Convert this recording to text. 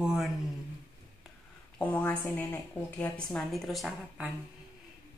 Aku mau ngasih nenekku, dia habis mandi terus sarapan.